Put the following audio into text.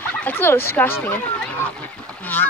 That's a little disgusting.